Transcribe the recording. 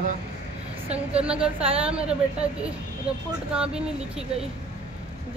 शंकर नगर से आया मेरे बेटा की रिपोर्ट कहाँ भी नहीं लिखी गई।